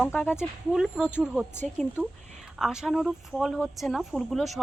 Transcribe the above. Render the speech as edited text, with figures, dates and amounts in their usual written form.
লঙ্কা গাছে ফুল প্রচুর হচ্ছে, কিন্তু আশানুরূপ ফল হচ্ছে না, ফুলগুলো।